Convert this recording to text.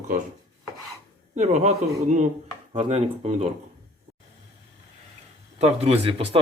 Покажу. Небагато, одну гарненьку помідорку. Так, друзі, поставив.